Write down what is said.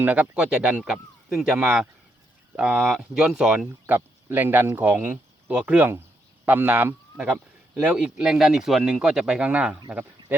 นะครับก็จะดันกลับซึ่งจะมา ย้อนสอนกับแรงดันของตัวเครื่องปั๊มน้ำนะครับ แล้วอีกแรงดันอีกส่วนหนึ่งก็จะไปข้างหน้านะครับแต่